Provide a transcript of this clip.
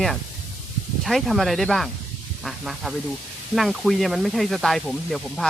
เนี่ย ใช้ทำอะไรได้บ้าง อ่ะมาพาไปดูนั่งคุยเนี่ยมันไม่ใช่สไตล์ผมเดี๋ยวผมพา